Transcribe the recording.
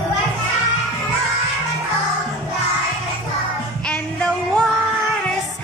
And the water's